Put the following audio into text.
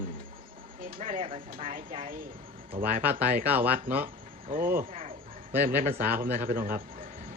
เฮ็ดมาแล้วก็สบายใจ ถวายผ้าไตรเก้าวัดเนาะโอ้ ใช่ ในพรรษาผมนะครับพี่น้องครับ